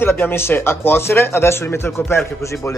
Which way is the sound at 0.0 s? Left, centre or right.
Centre.